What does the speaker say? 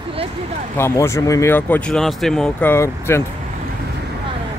Pa možemo i mi ako hoćeš da nastavimo ka centru.